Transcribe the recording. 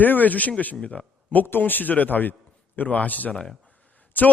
대우해 주신 것입니다. 목동 시절의 다윗, 여러분 아시잖아요. 저와